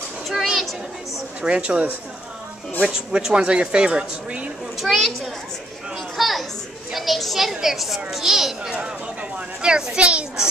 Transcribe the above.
Tarantulas. Tarantulas. Which ones are your favorites? Tarantulas. Because when they shed their skin, their fangs.